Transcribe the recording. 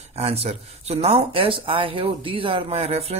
answer. So now as I have, these are my reference.